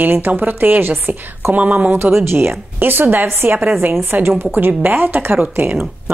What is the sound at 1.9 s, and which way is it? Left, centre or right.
A woman's voice, right.